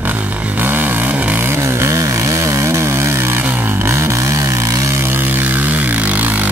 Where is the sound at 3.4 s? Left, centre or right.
Right.